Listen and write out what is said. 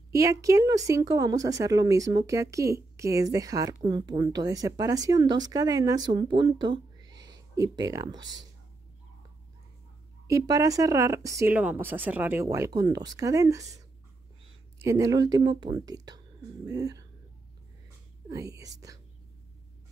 Y aquí en los 5 vamos a hacer lo mismo que aquí, que es dejar un punto de separación, 2 cadenas, un punto y pegamos. Y para cerrar, sí lo vamos a cerrar igual con 2 cadenas. En el último puntito. A ver, ahí está.